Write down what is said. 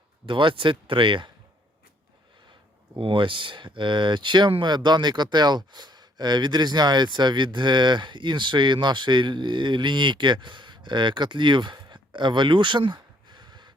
23. Ось. Чим даний котел відрізняється від іншої нашої лінійки котлів Evolution?